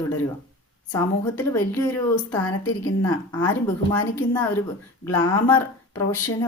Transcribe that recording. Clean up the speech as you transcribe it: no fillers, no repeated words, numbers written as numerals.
തുടരുക. സമൂഹത്തിൽ വലിയൊരു സ്ഥാനത്തിരിക്കുന്ന, ആരും ബഹുമാനിക്കുന്ന ഒരു ഗ്ലാമർ പ്രൊഫഷന്.